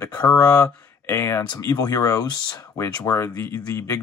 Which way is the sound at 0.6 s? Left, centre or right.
Left.